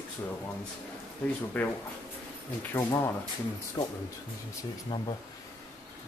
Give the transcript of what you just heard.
Six-wheel ones. These were built in Kilmarnock in Scotland. As you can see, it's number.